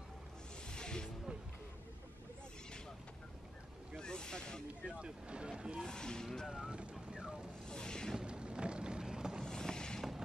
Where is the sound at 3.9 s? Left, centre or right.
Centre.